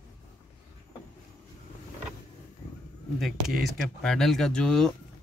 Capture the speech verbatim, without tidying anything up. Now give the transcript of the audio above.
देखिए इसके पैडल का जो।